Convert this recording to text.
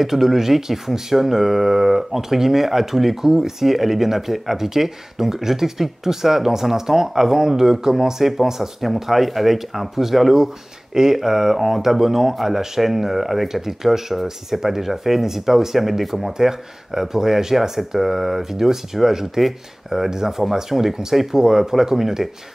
Méthodologie qui fonctionne entre guillemets à tous les coups si elle est bien appliquée. Donc je t'explique tout ça dans un instant. Avant de commencer, pense à soutenir mon travail avec un pouce vers le haut et en t'abonnant à la chaîne avec la petite cloche si ce n'est pas déjà fait. N'hésite pas aussi à mettre des commentaires pour réagir à cette vidéo si tu veux ajouter des informations ou des conseils pour la communauté.